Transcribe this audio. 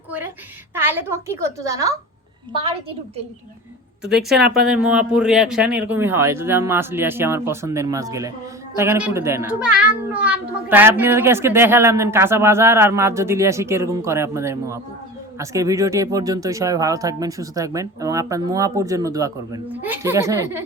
করে তাহলে তোমাকে কি করতো জানো, বাড়িতে ঢুকতে দিত না। তো দেখছেন আপনাদের মোয়াপুর রিয়াকশন এরকমই হয় যদি আমি মাছ নিয়ে আসি আমার পছন্দের মাছ গেলে, তাই এখানে কুটে দেয় না। তুমি আনো, আমি তোমাকে তাই আপনাদেরকে আজকে দেখালাম দেন কাঁচা বাজার আর মাছ যদি নিয়ে আসি কিরকম করে আপনাদের মোয়াপু। আজকের ভিডিওটি এই পর্যন্ত, সবাই ভালো থাকবেন, সুস্থ থাকবেন এবং আপনার মোয়াপুর জন্য দোয়া করবেন, ঠিক আছে?